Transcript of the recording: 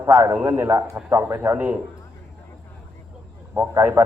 ซ้ายน้ำเงินนี่แหละครับจ้องไปแถวนี้ บอกไกลปาน